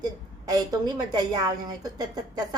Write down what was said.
ไอ้ตรงนี้มันจะยาวยังไงก็จะ